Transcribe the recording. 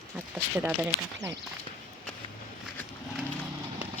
आत्ताच त्या दादाने टाकलाय.